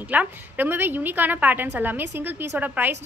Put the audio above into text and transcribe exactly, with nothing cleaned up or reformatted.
பண்ணிக்கலாம். ரொம்பவே யூனிக்கான பேட்டர்ன்ஸ் எல்லாமே. சிங்கிள் பீஸோட ப்ரைஸ்.